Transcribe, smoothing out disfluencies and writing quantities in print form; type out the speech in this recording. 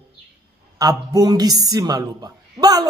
Abongisi maloba.